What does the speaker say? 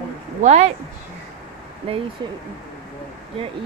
What? They should. You're.